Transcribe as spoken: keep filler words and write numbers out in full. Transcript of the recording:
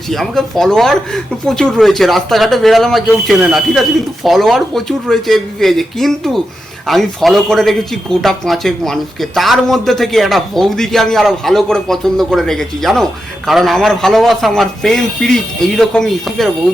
আমাকে ফলোয়ার প্রচুর রয়েছে, রাস্তাঘাটে বেরালে আমার কেউ চেনে না, ঠিক আছে, কিন্তু ফলোয়ার প্রচুর রয়েছে এফবি পেজে। কিন্তু আমি ফলো করে রেখেছি গোটা পাঁচেক মানুষকে, তার মধ্যে থেকে একটা বৌদিকে আমি আরো ভালো করে পছন্দ করে রেখেছি, জানো? কারণ আমার ভালোবাসা, আমার প্রেম পীড়িত এইরকমই। বৌদি।